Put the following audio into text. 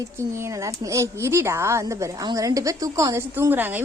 இருக்கீங்க? நல்லா இருக்கீங்க? ஏய் இருடா, அந்த பாரு, அவங்க ரெண்டு பேர் தூக்கம் வந்துச்சு, தூங்குறாங்க.